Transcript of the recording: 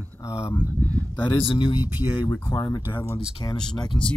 That is a new EPA requirement to have one of these canisters, and I can see